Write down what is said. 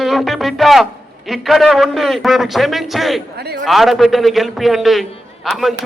ఇంటి బిడ్డ ఇక్కడే ఉండి మీరు క్షమించి ఆడబిడ్డని గెలిపియండి. ఆమెను.